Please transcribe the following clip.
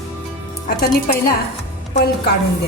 आता मी पहिला पल्प काढून घेते.